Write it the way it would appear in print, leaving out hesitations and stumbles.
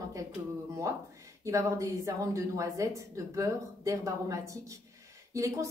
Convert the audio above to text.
Dans quelques mois. Il va avoir des arômes de noisettes, de beurre, d'herbes aromatiques. Il est